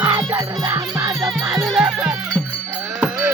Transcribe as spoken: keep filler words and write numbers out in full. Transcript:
சொல்றது அம்மா.